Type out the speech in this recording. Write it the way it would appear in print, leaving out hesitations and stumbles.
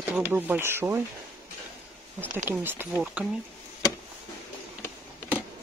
Был большой, с такими створками.